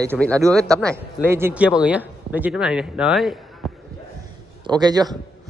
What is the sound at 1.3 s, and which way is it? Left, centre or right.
A man's voice, centre.